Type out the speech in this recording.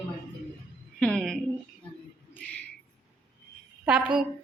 ಪಾಪು.